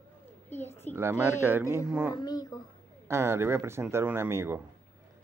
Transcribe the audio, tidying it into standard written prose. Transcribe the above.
Y así La marca del mismo. Amigo. Ah, le voy a presentar un amigo.